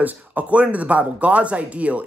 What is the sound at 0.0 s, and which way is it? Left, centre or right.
Speech, right.